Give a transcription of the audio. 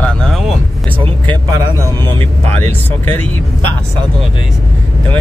Não, homem. O pessoal não quer parar não, no nome pare. Eles só querem passar de uma vez. Então.